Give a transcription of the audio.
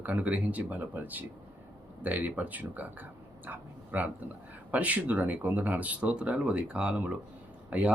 అనుగ్రహించి బలపరిచి ధైర్యపరచును కాక. ఆమేన్. ప్రార్థన. పరిశుద్ధుడని కొందనాలు, స్తోత్రాలు. అది కాలములో అయ్యా.